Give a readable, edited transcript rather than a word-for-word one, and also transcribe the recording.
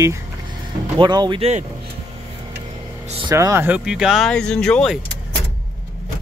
What all we did. So I hope you guys enjoy.